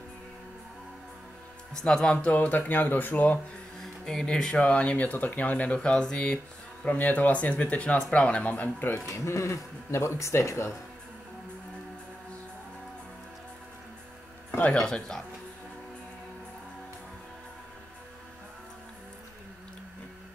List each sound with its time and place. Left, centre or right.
1.7 s speech: centre
2.3 s speech: left
3.8 s speech: centre
6.9 s speech: left
9.0 s speech: left
14.8 s speech: centre